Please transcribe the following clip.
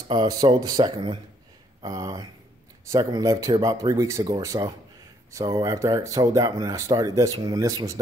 Sold the second one. Second one left here about 3 weeks ago or so. So after I sold that one, I started this one. When this one's